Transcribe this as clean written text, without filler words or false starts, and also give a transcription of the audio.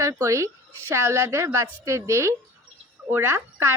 করি, শ্যাওলাদের বাঁচতে দেই, ওরা।